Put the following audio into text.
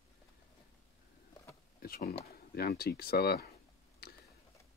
It's from the Antique Seller.